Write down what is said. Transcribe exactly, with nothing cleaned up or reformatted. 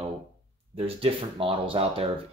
There's different models out there of